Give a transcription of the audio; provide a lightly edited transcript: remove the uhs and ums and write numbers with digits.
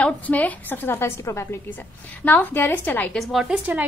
उसमें सबसे ज्यादा इसकी प्रोबेबिलिटीज है। Now there is cheilitis. What is cheilitis?